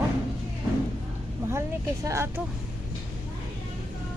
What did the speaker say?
Mahal ni kaysa ato.